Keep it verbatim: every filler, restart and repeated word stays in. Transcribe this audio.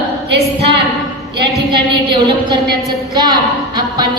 हे स्थान या ठिकाणी डेव्हलप करण्याचं काम आप्पांनी.